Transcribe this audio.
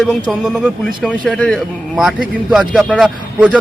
এবং চন্দননগর পুলিশ কমিশনারেটের মাঠে কিন্তু আজকে আপনারা প্রজা।